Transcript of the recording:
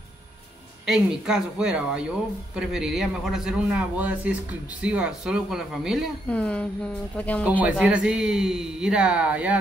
En mi caso fuera, ¿va? Yo preferiría mejor hacer una boda así exclusiva solo con la familia. Porque como decir así, ir allá.